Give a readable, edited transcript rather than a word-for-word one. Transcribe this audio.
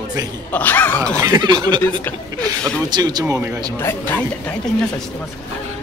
ぜひ。あ、ここですか。あとうちもお願いします。大体皆さん知ってますか。